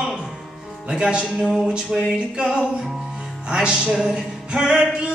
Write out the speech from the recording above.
Like I should know which way to go. I should hurt.